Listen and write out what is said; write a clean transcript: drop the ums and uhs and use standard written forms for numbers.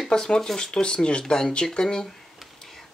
Посмотрим, что с нежданчиками.